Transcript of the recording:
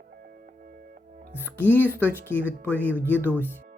З кісточки, відповів дідусь.